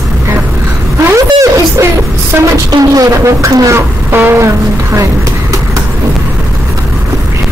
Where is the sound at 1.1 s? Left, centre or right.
Right.